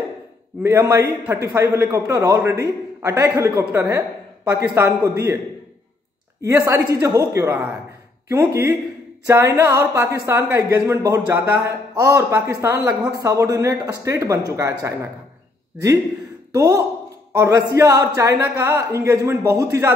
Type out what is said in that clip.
Mi-35 helicopter already attack helicopter है, पाकिस्तान को दिए। ये सारी चीजें हो क्यों रहा है? क्योंकि चाइना और पाकिस्तान का एंगेजमेंट बहुत ज्यादा है और पाकिस्तान लगभग सबऑर्डिनेट स्टेट बन चुका है चाइना का जी। तो और रसिया और चाइना का एंगेजमेंट बहुत ही ज्यादा।